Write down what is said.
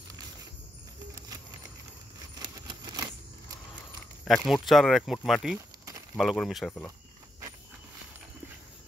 এক মুঠ চার আর এক মুঠ মাটি ভালো করে মিশায় ফেলো।